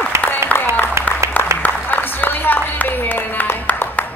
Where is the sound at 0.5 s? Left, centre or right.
Left.